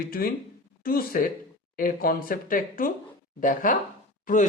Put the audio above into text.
Between two set এর কনসেপ্টটা একটু দেখা প্রয়োজন।